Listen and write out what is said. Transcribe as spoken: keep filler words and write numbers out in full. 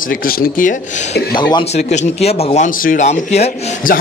श्री कृष्ण की है, भगवान श्री कृष्ण की है, भगवान श्री राम की है। जहाँ।